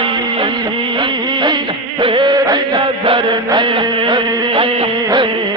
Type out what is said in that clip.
तेरी नजर ने।